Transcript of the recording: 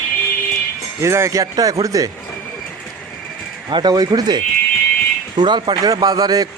এই জায়গায় কি একটা খুঁড়িতে আর একটা ওই খুঁড়িতে? টোটাল পাটকেলঘাটা বাজারে।